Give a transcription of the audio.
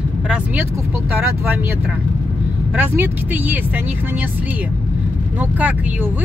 Разметку в 1,5-2 метра. Разметки-то есть, они их нанесли. Но как ее